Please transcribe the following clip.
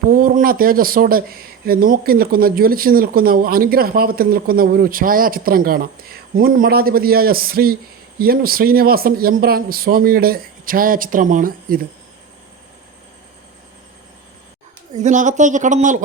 പൂർണ്ണ തേജസ്സോടെ നോക്കി നിൽക്കുന്ന, ജ്വലിച്ചു നിൽക്കുന്ന, അനുഗ്രഹഭാവത്തിൽ നിൽക്കുന്ന ഒരു ഛായാചിത്രം കാണാം. മുൻ മഠാധിപതിയായ ശ്രീ എൻ ശ്രീനിവാസൻ എമ്പ്രാൻ സ്വാമിയുടെ ഛായാചിത്രമാണ് ഇത്. ഇതിനകത്തേക്ക് കടന്നാൽ.